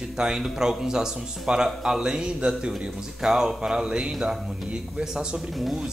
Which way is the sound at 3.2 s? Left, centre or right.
Centre.